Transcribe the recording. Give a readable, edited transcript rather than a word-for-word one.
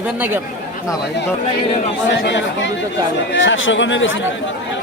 নাকি আপনি? না ভাই। 700 কমে বেশি না।